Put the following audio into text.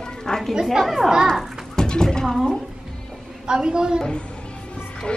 I can tell. He's at home. Are we going?